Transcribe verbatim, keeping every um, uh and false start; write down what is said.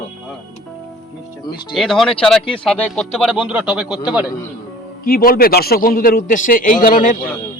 মিষ্টি। এই ধরনের চারা কি সাদে করতে পারে বন্ধুরা, টবে করতে পারে? কি বলবে দর্শক বন্ধুদের উদ্দেশ্যে এই ধরনের? করা যাবে।